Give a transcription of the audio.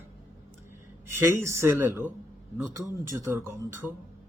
সেই সেল এলো নতুন জুতোর গন্ধ।